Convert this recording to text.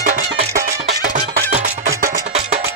(no speech)